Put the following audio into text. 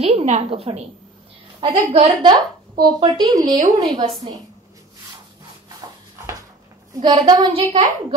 नागफणी. आता गर्द पोपटी लेऊणी बसणे. गर्द म्हणजे काय?